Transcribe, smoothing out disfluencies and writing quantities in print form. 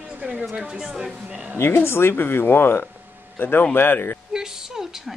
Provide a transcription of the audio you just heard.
Just gonna go back to sleep now. You can sleep if you want. It don't matter. You're so tiny.